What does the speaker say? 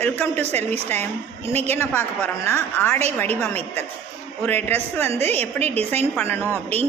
Welcome to Selvi's time. இன்றைக்கி என்ன பார்க்க போகிறோம்னா ஆடை வடிவமைத்தல். ஒரு ட்ரெஸ் வந்து எப்படி டிசைன் பண்ணணும்.